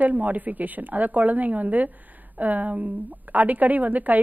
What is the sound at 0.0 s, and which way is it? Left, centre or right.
A woman's voice, right.